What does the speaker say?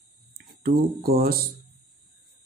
2 cos.